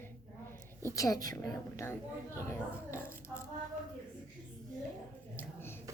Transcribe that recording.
İçi açılıyor buradan. Giriyor buradan.